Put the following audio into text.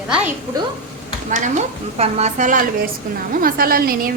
కదా, ఇప్పుడు మనము మసాలాలు వేసుకున్నాము. మసాలాలు నేనేం